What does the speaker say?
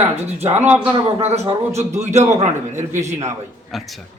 যদি জানো আপনারা বকনাতে সর্বোচ্চ দুইটা বকনা নেবেন, এর বেশি না ভাই। আচ্ছা।